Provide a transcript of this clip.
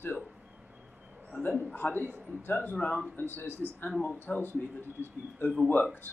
Still. And then Hadith, he turns around and says, this animal tells me that it has been overworked.